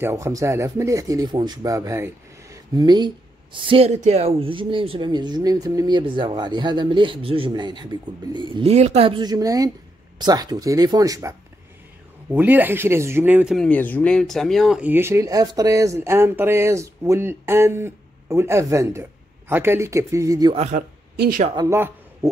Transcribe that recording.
تاعو 5000، مليح، تليفون شباب هايل، mais السعر تاعو 2 ملايين و700، 2 ملايين و800، بزاف غالي. هذا مليح ب2 ملايين. حاب يقول باللي اللي يلقاه ب2 ملايين بصحته، تليفون شباب. واللي راح يشريه 2 ملايين و800، 2 ملايين و900، يشري ال F 13، ال M 13 وال M وال F 22. هكا l'équipe، في فيديو آخر ان شاء الله.